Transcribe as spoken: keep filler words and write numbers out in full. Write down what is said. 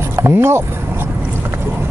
うまっ。